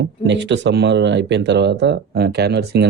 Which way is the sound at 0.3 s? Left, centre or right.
Right.